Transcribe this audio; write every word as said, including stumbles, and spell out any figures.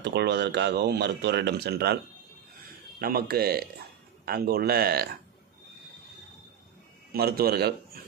கொள்வதற்காகவும் மருத்துவரிடம் சென்றால் நமக்கு அங்கு உள்ள மருத்துவர்கள்.